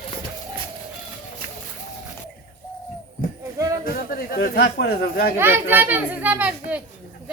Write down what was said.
থাক পরে যাও আগে। যাবেন যাবেন।